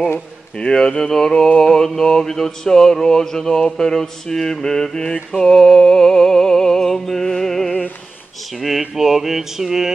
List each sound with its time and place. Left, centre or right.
0.6 s speech: left
1.1 s mantra: centre
5.4 s music: centre
8.5 s a sound: centre